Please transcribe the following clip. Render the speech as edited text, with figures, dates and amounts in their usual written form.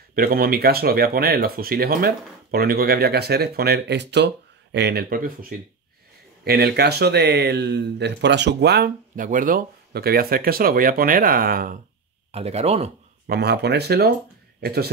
Pero como en mi caso lo voy a poner en los fusiles Homer, pues lo único que habría que hacer es poner esto en el propio fusil. En el caso del Sport Assault One, ¿de acuerdo? Lo que voy a hacer es que se lo voy a poner al de Carono. Vamos a ponérselo. Esto